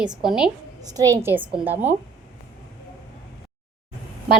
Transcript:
తీసుకొని స్ట్రెయిన్ చేసుకుందాము.